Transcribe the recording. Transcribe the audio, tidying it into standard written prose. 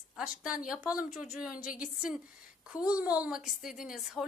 Aşktan yapalım çocuğu önce gitsin. Cool mu olmak istediniz?